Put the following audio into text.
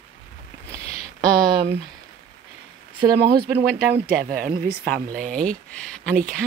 So then my husband went down Devon with his family, and he